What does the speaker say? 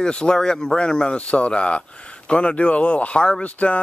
This is Larry up in Brainerd, Minnesota. Going to do a little harvesting.